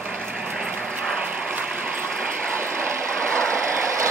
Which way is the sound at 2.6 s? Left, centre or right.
Right.